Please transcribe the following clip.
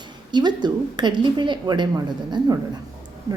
ಇವತ್ತು ಕಡಲೆಬೇಳೆ ವಡೆ ಮಾಡೋದನ್ನು ನೋಡೋಣ.